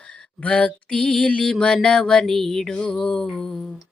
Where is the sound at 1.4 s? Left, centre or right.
Left.